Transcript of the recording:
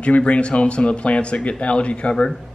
Jimmy brings home some of the plants that get algae covered.